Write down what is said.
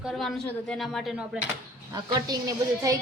કરવાનું છે, તો તેના માટેનું આપણે કટિંગ ને બધું થઈ.